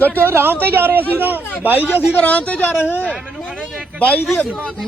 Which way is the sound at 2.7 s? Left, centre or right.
Left.